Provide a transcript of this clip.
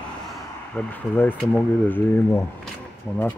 Da bismo zaista mogli da živimo onako.